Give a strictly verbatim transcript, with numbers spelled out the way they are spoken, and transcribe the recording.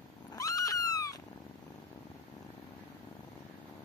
(no speech)